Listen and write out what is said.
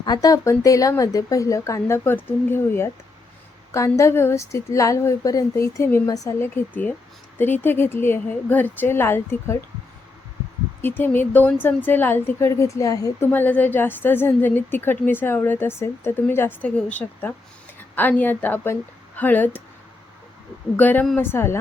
आता आपण तेलामध्ये पहिलं कांदा परतून घेऊयात. कांदा व्यवस्थित लाल होईपर्यंत इथे मी मसाले घेते. तर इथे घेतली आहे घरचे लाल तिखट. इथे मी 2 चमचे लाल तिखट घेतले आहे. तुम्हाला जर जास्त झणझणीत तिखट मिसळ आवडत असेल तर तुम्ही जास्त घेऊ शकता. आणि आता आपण हळद, गरम मसाला.